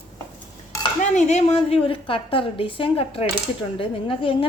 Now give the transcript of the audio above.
ഞാൻ ഇതേമാതിരി ഒരു cutter, design cutter എടുത്തിട്ടുണ്ട്. നിങ്ങൾക്ക് എങ്ങനെ